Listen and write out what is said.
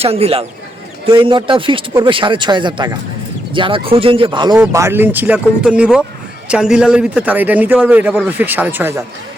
চান্দিলাল। তো এই নটটা ফিক্সড পড়বে 6500 টাকা। যারা খোঁজেন যে ভালো বার্লিন চিলা কবুতর নিব চান্দিলালের ভিতরে, তারা এটা নিতে পারবে। এটা পড়বে ফিক্স 6500।